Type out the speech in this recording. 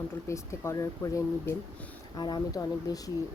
Control page থেকে order করে নেবেন। আর আমি তো অনেক বেশি।